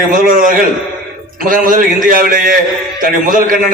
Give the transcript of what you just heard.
முதல்வர் அவர்கள் முதல் முதல் இந்தியாவிலேயே தன்னுடைய முதல் கண்ணன்.